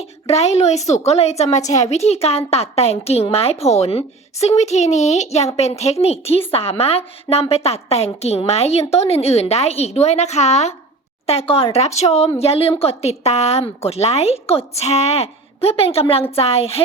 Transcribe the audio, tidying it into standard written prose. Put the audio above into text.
ไร่ลุยสุขก็เลยจะมาแชร์วิธีการตัดแต่งกิ่งไม้ผล ซึ่งวิธีนี้ยังเป็นเทคนิคที่สามารถนำไปตัดแต่งกิ่งไม้ยืนต้นอื่น ๆ ได้อีกด้วยนะคะ แต่ก่อนรับชมอย่าลืมกดติดตาม กดไลค์ กดแชร์ เพื่อเป็นกำลังใจให้